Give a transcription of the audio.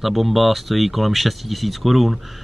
Ta bomba stojí kolem 6 000 korun.